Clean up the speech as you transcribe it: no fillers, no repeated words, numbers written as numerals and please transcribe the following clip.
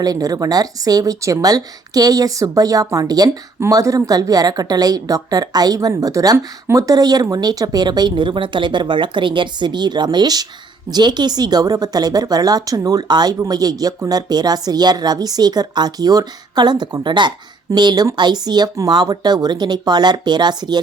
நிறுவனர் சேவை செம்மல் KS Subbaiah Pandian, மதுரம் கல்வி அறக்கட்டளை டாக்டர் ஐவன் மதுரம், முத்தரையர் முன்னேற்ற பேரவை நிறுவன தலைவர் வழக்கறிஞர் சிபி ரமேஷ், JKC கௌரவ தலைவர் வரலாற்று நூல் ஆய்வு மைய இயக்குநர் பேராசிரியர் ரவிசேகர் ஆகியோர் கலந்து கொண்டனர். மேலும் ICF மாவட்ட ஒருங்கிணைப்பாளர் பேராசிரியர்.